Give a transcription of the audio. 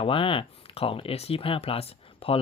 ว่าของ S25 Plus พอ